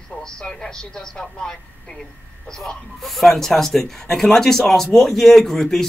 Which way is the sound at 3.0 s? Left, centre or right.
Centre.